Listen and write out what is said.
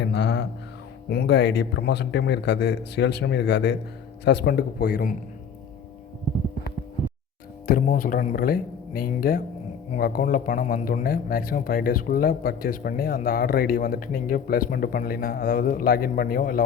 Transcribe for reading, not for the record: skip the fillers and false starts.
உங்கள் ID promotion டைம்லையும் இருக்காது, சேல்ஸ் டைம்லையும் இருக்காது, சஸ்பெண்டுக்கு போயிடும். திரும்பவும் சொல்கிறேன் நண்பர்களே, நீங்கள் உங்கள் அக்கௌண்ட்டில் பணம் வந்தோடனே மேக்ஸிமம் 5 டேஸ்க்குள்ளே பர்ச்சேஸ் பண்ணி அந்த ஆர்டர் ஐடி வந்துட்டு நீங்கள் ப்ளேஸ்மெண்ட் பண்ணலைன்னா, அதாவது லாகின் பண்ணியோ இல்லை.